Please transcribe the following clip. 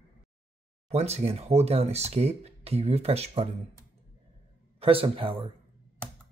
Once again, hold down Escape, the refresh button. Press on power.